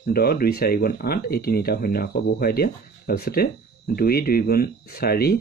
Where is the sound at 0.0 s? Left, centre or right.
Left.